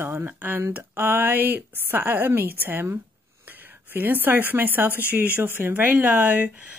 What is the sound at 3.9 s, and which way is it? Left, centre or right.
A woman's voice, right.